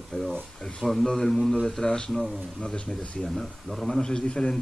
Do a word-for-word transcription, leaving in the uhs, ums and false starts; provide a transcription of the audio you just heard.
Pero el fondo del mundo detrás no, no desmerecía nada. Los romanos es diferente.